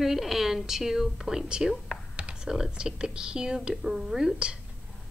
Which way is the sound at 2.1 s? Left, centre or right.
Right.